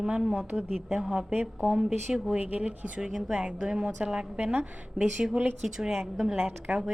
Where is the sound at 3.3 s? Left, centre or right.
Right.